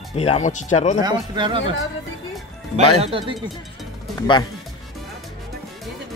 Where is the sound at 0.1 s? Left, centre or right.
Left.